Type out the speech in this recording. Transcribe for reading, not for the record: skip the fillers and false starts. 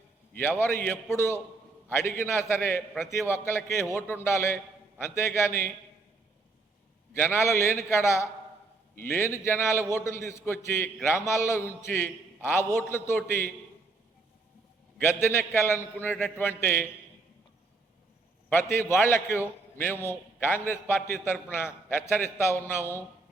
ఎవరు ఎప్పుడు అడిగినా సరే ప్రతి ఒక్కరికి ఓటు ఉండాలి. అంతేగాని జనాలు లేని కాడ లేని జనాల ఓట్లు తీసుకొచ్చి గ్రామాల్లో ఉంచి ఆ ఓట్లతోటి గద్దెనెక్కాలనుకునేటటువంటి ప్రతి వాళ్లకు మేము కాంగ్రెస్ పార్టీ తరఫున హెచ్చరిస్తూ ఉన్నాము.